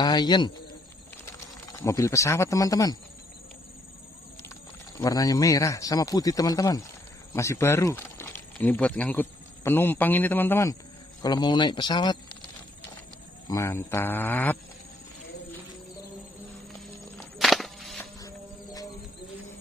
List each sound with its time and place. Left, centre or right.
0.0 s a man's voice: centre
4.9 s a man's voice: centre
13.5 s a man's voice: centre
17.2 s walk: centre
18.2 s music: centre